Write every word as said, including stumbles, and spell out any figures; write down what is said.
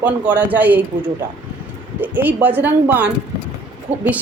করা যায় এই পুজোটা। তো এই বজরং বান খুব।